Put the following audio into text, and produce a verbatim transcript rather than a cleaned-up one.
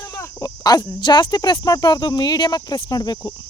ಜಾಸ್ತಿ ಪ್ರೆಸ್ ಮಾಡಬಾರ್ದು, ಮೀಡಿಯಮಾಗಿ ಪ್ರೆಸ್ ಮಾಡಬೇಕು.